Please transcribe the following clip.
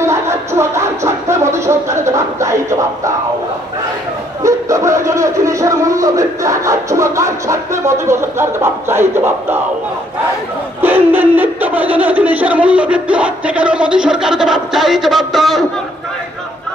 আকাশ ছোঁয়া কার স্বার্থে মোদী সরকার জবাব চাই, জবাব দাও। নিত্য প্রয়োজনীয় জিনিসের মূল্য বৃদ্ধি আকাশ ছোঁয়া কার স্বার্থে মোদী সরকার জবাব চাই, জবাব দাও। দিন দিন নিত্য প্রয়োজনীয় জিনিসের মূল্য বৃদ্ধি হচ্ছে কেন মোদী সরকার জবাব চাই, জবাব দাও।